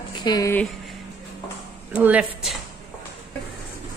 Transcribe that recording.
Okay. Left.